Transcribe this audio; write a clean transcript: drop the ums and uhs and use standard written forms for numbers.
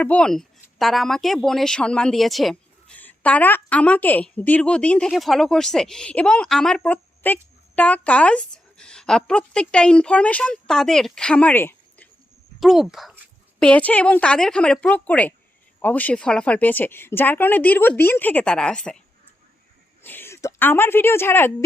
বোন, তারা আমাকে বোনের সম্মান দিয়েছে, তারা আমাকে দীর্ঘদিন থেকে ফলো করছে এবং আমার প্রত্যেকটা কাজ, প্রত্যেকটা ইনফরমেশন তাদের খামারে প্রুভ পেয়েছে এবং তাদের খামারে প্রয়োগ করে অবশ্যই ফলাফল পেয়েছে, যার কারণে দীর্ঘদিন থেকে তারা আছে। তো আমার ভিডিও যারা